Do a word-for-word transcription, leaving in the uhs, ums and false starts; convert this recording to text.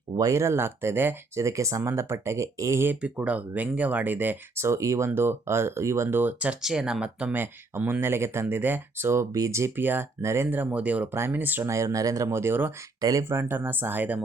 Viral ಆಗ್ತಾಯಿದೆ. So ಇದಕ್ಕೆ ಸಂಬಂಧಪಟ್ಟಾಗೆ A A P ಕೂಡ ವ್ಯಂಗ್ಯವಾಡಿದೆ. ಸೊ ಈ ಒಂದು ಈ ಒಂದು ಚರ್ಚೆಯನ್ನು ಮತ್ತೊಮ್ಮೆ ಮುನ್ನೆಲೆಗೆ ತಂದಿದೆ. So B J ಪಿಯ ನರೇಂದ್ರ ಮೋದಿಯವರು, ಪ್ರೈಮ್ ಮಿನಿಸ್ಟರ್ ನರೇಂದ್ರ ಮೋದಿಯವರು ಟೆಲಿಪ್ರಾಂಟರ್ನ ಸಹಾಯದ.